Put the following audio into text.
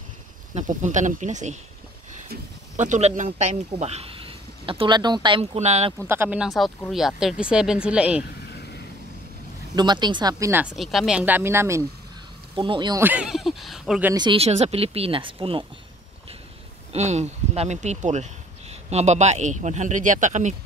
Napupunta ng Pinas eh. Katulad ng time ko ba? Katulad ng time ko na nagpunta kami ng South Korea, 37 sila eh. Dumating sa Pinas. Eh kami, ang dami namin. Puno yung organization sa Pilipinas. Puno. Daming people. Mga babae. 100 yata kami.